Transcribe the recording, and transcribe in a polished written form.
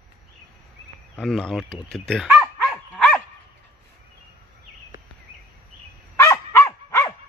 Ab nas no ruam tiag tiag.